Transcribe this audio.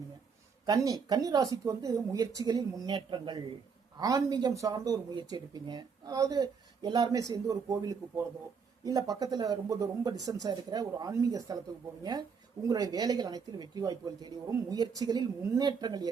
கன்னி ராசிக்கு வந்து முயற்சிகளில் முன்னேற்றங்கள், ஆன்மீகம் சார்ந்த ஒரு முயற்சி எடுப்பீங்க. அதாவது எல்லாருமே சேர்ந்து ஒரு கோவிலுக்கு போகிறதோ இல்லை பக்கத்தில் ரொம்ப ரொம்ப டிஸ்டன்ஸாக இருக்கிற ஒரு ஆன்மீக ஸ்தலத்துக்கு போவீங்க. உங்களுடைய வேலைகள் அனைத்திலும் வெற்றி வாய்ப்புகள் தேடி வரும். முயற்சிகளில் முன்னேற்றங்கள்.